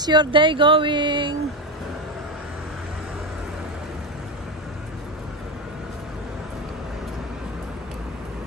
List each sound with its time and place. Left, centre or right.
0.0 s speech: centre